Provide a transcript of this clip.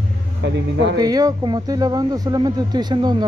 Eliminar. Porque yo, como estoy lavando, solamente estoy usando.